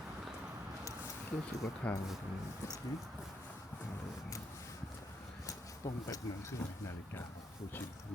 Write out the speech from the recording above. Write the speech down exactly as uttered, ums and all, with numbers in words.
รู้สึกว่าทางตรงนี้ทางเดิน ตรงไปตรงนั้นคืออะไรนาฬิกาโฮจิ